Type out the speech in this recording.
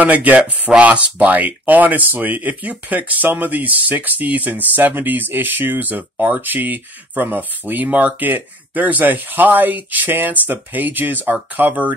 Gonna get frostbite. Honestly, if you pick some of these 60s and 70s issues of Archie from a flea market, there's a high chance the pages are covered.